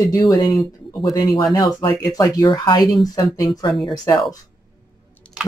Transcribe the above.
To do with anyone else. Like, it's like you're hiding something from yourself.